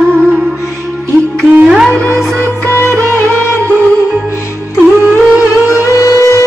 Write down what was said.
एक अर्ज करे दी।